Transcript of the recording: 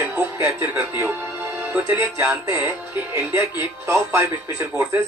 को कैप्चर करती हो। तो चलिए जानते हैं कि इंडिया की एक top 5 special forces.